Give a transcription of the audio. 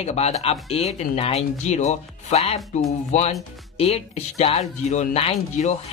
के बाद आप 8905218*090।